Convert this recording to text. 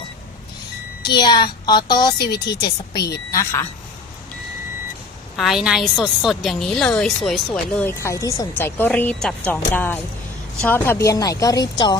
เกียร์ออโต้ CVT 7 speed นะคะ ภายในสดๆ อย่างนี้เลยสวยๆ เลย ใครที่สนใจก็รีบจับจองได้ ชอบทะเบียนไหนก็รีบจอง